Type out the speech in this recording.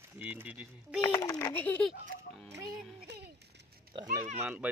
តោះនៅប្រហែល